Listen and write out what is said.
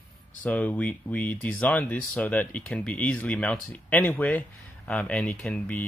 So we designed this so that it can be easily mounted anywhere, and it can be